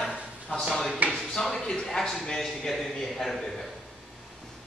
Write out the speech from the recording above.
How some of the kids actually managed to get their knee ahead of their hip.